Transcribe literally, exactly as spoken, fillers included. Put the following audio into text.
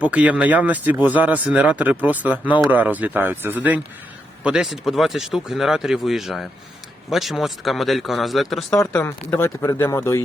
Поки є в наявності, бо зараз генератори просто на ура розлітаються. За день по десять, по двадцять штук генераторів виїжджає. Бачимо, ось така моделька у нас з електростартом. Давайте перейдемо до її.